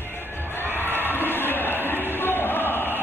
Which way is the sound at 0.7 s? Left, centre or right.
Right.